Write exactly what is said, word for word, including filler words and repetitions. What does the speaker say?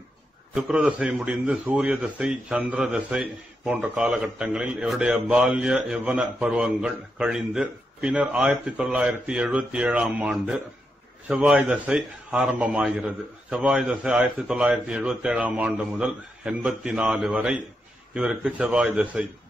சுக்கிரதசை முடிந்து சூரிய தசை, சந்திர தசை போன்ற காலகட்டங்களில் இவருடைய பால்ய யவ்வன பருவங்கள் கழிந்து பின்னர் ஆயிரத்தி தொள்ளாயிரத்தி எழுபத்தி ஏழாம் ஆண்டு செவ்வாய் தசை ஆரம்பமாகிறது. செவ்வாய் தசை ஆயிரத்தி தொள்ளாயிரத்தி எழுபத்தி ஏழாம் ஆண்டு முதல் எண்பத்தி நாலு வரை இவருக்கு செவ்வாய் தசை.